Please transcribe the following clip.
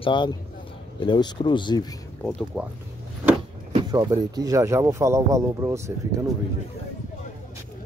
Ele é o Exclusive .4. Deixa eu abrir aqui, já já vou falar o valor para você. Fica no vídeo aí.